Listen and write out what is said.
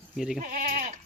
ये देखें।